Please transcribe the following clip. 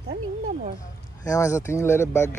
Tá lindo, amor. É, mas eu tenho Ladybug.